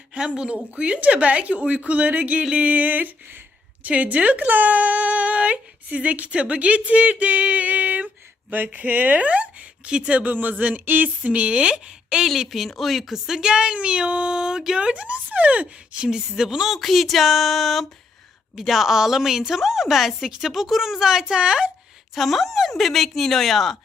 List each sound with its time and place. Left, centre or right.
0.1 s speech: right
2.6 s a sound: right
3.8 s speech: right
6.3 s speech: right
10.2 s a sound: right
11.2 s speech: right
12.4 s speech: centre
13.5 s speech: right
14.8 s speech: right
16.0 s a woman's voice: centre
22.1 s speech: centre